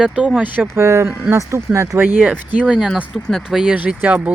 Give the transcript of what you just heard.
Для того, щоб наступне твоє втілення, наступне твоє життя було.